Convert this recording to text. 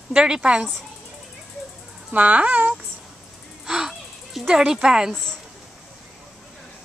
Dirty pants. Max. Dirty pants.